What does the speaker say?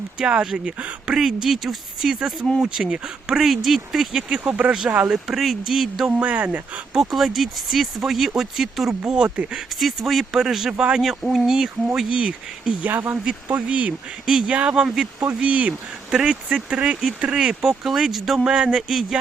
Обтяжені, прийдіть усі засмучені, прийдіть тих, яких ображали, прийдіть до мене, покладіть всі свої оці турботи, всі свої переживання у ніг моїх, і я вам відповім, і я вам відповім. 33,3, поклич до мене, і я